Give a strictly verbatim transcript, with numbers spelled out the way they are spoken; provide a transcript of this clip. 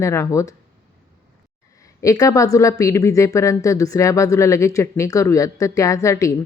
आहोत. एका बाजूला पीठ भिजेपर्यंत दुसऱ्या बाजूला लगेच चटणी करूयात. तर त्यासाठी.